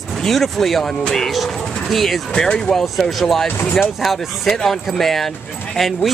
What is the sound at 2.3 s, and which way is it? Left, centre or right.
Speech, centre.